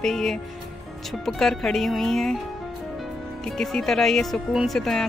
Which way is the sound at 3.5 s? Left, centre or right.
Centre.